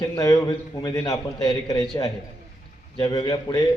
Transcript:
नव्या उमेदीने आपण तयारी करायची आहे. ज्या वेगळ्या पुढे.